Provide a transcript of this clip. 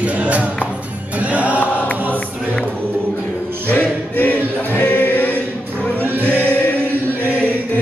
يا مصر قومي وشد الحيل كل اللي.